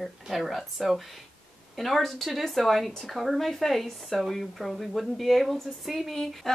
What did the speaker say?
Heorot. So in order to do so, I need to cover my face, so you probably wouldn't be able to see me.